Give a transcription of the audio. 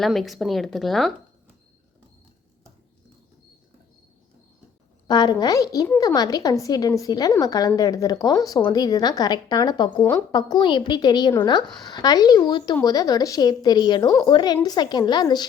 Mix பண்ணி எடுத்துக்கலாம். பாருங்கள், இந்த மாதிரி கன்சிஸ்டன்சியில் நம்ம கலந்து எடுத்துருக்கோம். ஸோ வந்து இதுதான் கரெக்டான பக்குவம். பக்குவம் எப்படி தெரியணும்னா, அள்ளி ஊற்றும் போது அதோட ஷேப் தெரியணும். ஒரு 2 செகண்டில் அந்த